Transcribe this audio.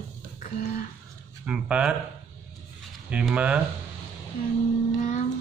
3, 4, 5, 6.